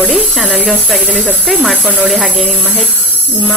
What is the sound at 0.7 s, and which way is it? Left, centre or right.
Speech, right.